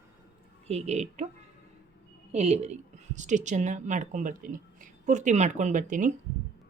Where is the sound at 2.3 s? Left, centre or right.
Right.